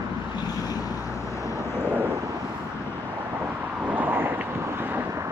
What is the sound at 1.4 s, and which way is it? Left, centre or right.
Vehicle, left.